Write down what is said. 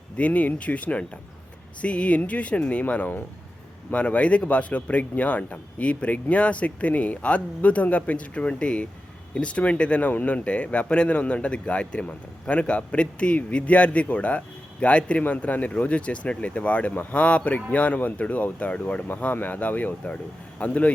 దీన్ని ఇంట్యూషన్ అంటాం. ఈ ఇంట్యూషన్ని మనం మన వైదిక భాషలో ప్రజ్ఞ అంటాం. ఈ ప్రజ్ఞాశక్తిని అద్భుతంగా పెంచేటటువంటి ఇన్స్ట్రుమెంట్ ఏదైనా ఉండుంటే, వెపన్ ఏదైనా ఉందంటే అది గాయత్రి మంత్రం. కనుక ప్రతి విద్యార్థి కూడా గాయత్రి మంత్రాన్ని రోజు చేసినట్లయితే వాడు మహాప్రజ్ఞానవంతుడు అవుతాడు, వాడు మహామేధావి అవుతాడు. అందులో.